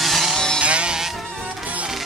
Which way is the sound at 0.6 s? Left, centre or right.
Right.